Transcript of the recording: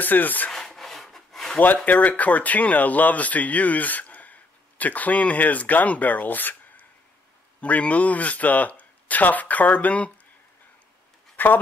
This is what Eric Cortina loves to use to clean his gun barrels. Removes the tough carbon.